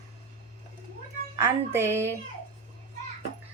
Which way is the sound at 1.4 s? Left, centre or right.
Centre.